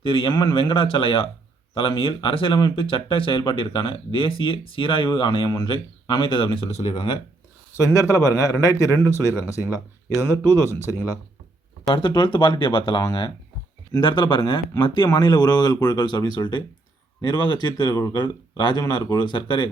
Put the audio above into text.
திரு MN Venkatachaliah தலைமையில் அரசியலமைப்பு சட்ட செயல்பாட்டிற்கான தேசிய சீராய்வு ஆணையம் ஒன்றை அமைத்தது அப்படின்னு சொல்லியிருக்காங்க. ஸோ இந்த இடத்துல பாருங்கள், 2002ன்னு சொல்லியிருக்காங்க, சரிங்களா? இது வந்து 2000, சரிங்களா? அடுத்து 12th பாலிட்டியை பார்த்தலாம் வாங்க. இந்த இடத்துல பாருங்கள், மத்திய மாநில உறவுகள் குழுக்கள் அப்படின்னு சொல்லிட்டு நிர்வாக சீர்திருத்த குழுக்கள், ராஜமன்னார் குழு, சர்க்காரிய.